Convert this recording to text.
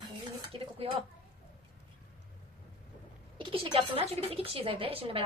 Ay, mis gibi kokuyor. İki kişilik yaptım ben çünkü biz iki kişiyiz evde eşimle beraber.